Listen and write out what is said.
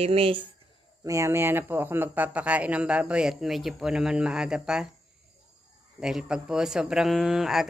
Miss, maya-maya na po ako magpapakain ng baboy at medyo po naman maaga pa. Dahil pag po sobrang aga.